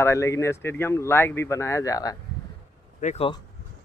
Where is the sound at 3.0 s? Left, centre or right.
Left.